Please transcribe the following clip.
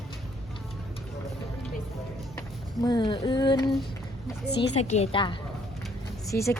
มื้ออื่น ศรีสะเกษจ้ะ ศรีสะ